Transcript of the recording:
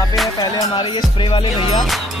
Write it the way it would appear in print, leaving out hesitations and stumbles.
यहाँ पे है पहले हमारे ये स्प्रे वाले भैया।